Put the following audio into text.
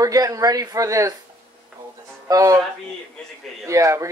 We're getting ready for this crappy music video. Yeah, we're